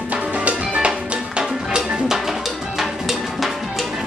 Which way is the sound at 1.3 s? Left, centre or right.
Centre.